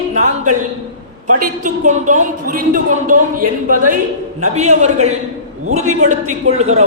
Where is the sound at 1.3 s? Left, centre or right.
Right.